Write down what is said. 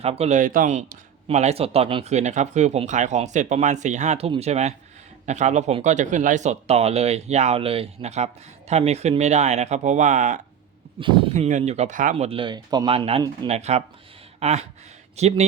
ครับก็เลยต้องมาไลฟ์สดตอนกลางคืนนะครับ คือผมขายของเสร็จประมาณ4-5 ทุ่มใช่ไหม นะครับ แล้วผมก็จะขึ้นไลฟ์สดต่อเลยยาวเลยนะครับ ถ้าไม่ขึ้นไม่ได้นะครับ เพราะว่า เงินอยู่กับพระหมดเลยประมาณนั้นนะครับ อ่ะคลิปนี้